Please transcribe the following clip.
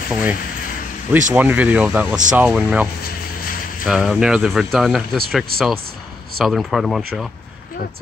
Definitely at least one video of that LaSalle windmill near the Verdun district, southern part of Montreal. But